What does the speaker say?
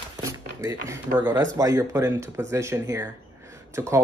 Virgo, that's why you're put into position here to call.